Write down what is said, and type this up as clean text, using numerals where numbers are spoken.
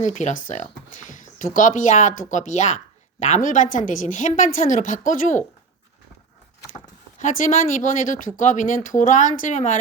빌었어요. 두꺼비야, 두꺼비야, 나물 반찬 대신 햄 반찬으로 바꿔줘. 하지만 이번에도 두꺼비는 돌아앉으며.